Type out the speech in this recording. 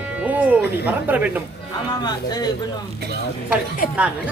ஓ, நீ வரம் பெற வேண்டும். ஆமா ஆமா, சரி பண்ணுவோம். சரி, நான் என்ன